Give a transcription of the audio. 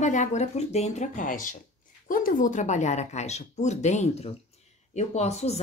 Trabalhar agora por dentro a caixa. Quando eu vou trabalhar a caixa por dentro, eu posso usar